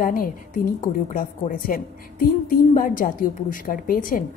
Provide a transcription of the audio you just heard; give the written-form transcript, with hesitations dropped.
গানের তিনি কোরিওগ্রাফ করেছেন। তিনবার জাতীয় পুরস্কার পেয়েছেন।